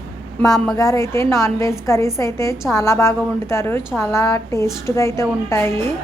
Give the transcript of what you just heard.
మా అమ్మగారు అయితే non veg curries అయితే చాలా బాగా వండుతారు, చాలా టేస్ట్గా అయితే ఉంటాయి.